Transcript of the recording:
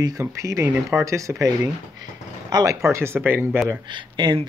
Competing and participating. I like participating better in